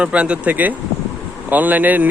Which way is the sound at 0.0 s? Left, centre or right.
Centre.